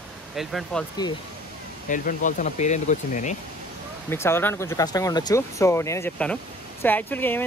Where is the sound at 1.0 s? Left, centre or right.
Centre.